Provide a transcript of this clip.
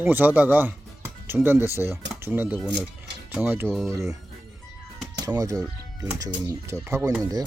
공사하다가 중단됐어요. 중단되고 오늘 정화조를 지금 파고 있는데요.